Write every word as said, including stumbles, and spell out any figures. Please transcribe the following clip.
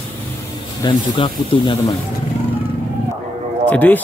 Dan juga kutunya teman. Jadi.